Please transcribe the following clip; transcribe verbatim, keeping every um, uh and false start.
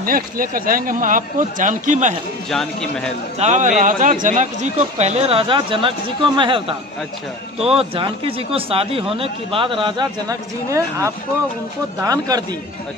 Next लेकर जाएंगे हम आपको जानकी महल। जानकी महल जहाँ राजा जनक जी को, पहले राजा जनक जी को महल था। अच्छा। तो जानकी जी को शादी होने के बाद राजा जनक जी ने आपको उनको दान कर दिए।